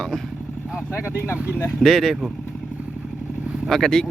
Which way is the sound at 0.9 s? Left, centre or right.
Left.